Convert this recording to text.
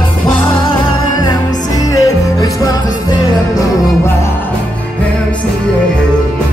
YMCA. It's fun to stay at the YMCA.